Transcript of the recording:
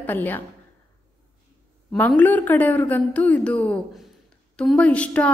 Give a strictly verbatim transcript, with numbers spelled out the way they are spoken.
ಪಲ್ಯ. ಮಂಗಳೂರು ಕಡೆಯವ್ರಿಗಂತೂ ಇದು ತುಂಬ ಇಷ್ಟ.